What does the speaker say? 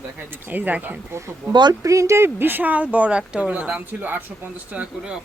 এই দেখেন, বল প্রিন্টের বিশাল বড় একটা ওড়না। দাম ছিল 850 টাকা করে।